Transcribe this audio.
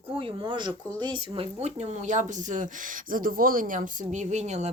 Може, колись в майбутньому я б з задоволенням собі вийняла.